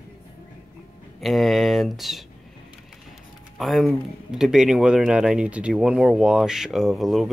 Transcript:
And I'm debating whether or not I need to do one more wash of a little bit